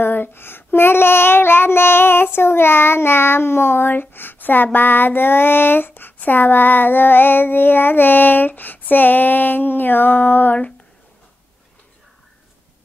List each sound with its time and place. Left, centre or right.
0.0 s child singing: left
4.7 s female singing: left
6.1 s child singing: left